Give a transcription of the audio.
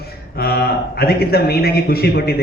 ಅದಕ್ಕಿಂತ ಮೇನ್ ಆಗಿ ಖುಷಿ ಕೊಟ್ಟಿದೆ.